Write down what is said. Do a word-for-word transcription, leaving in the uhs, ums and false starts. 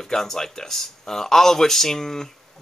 Of guns like this, uh, all of which seem